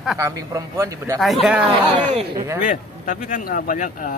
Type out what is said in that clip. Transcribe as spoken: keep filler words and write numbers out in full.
Kambing perempuan dibedah. Iya. Ya. Iya, tapi kan uh, banyak uh,